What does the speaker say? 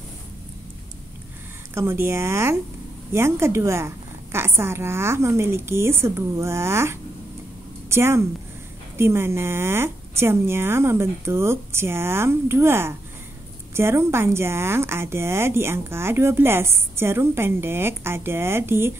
Kemudian yang kedua, Kak Sarah memiliki sebuah jam, di mana jamnya membentuk jam 2. Jarum panjang ada di angka 12, jarum pendek ada di